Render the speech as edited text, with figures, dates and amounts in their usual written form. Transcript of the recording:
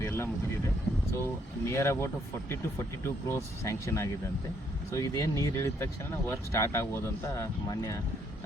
ಎಲ್ಲ ಮುಗಿದಿದೆ. So near about 40 to 42 crores sanction ಆಗಿದೆ ಅಂತೆ. ಸೊ ಇದೇನು ನೀರು ಇಳಿದ ತಕ್ಷಣ ವರ್ಕ್ ಸ್ಟಾರ್ಟ್ ಆಗ್ಬೋದು ಅಂತ ಮಾನ್ಯ.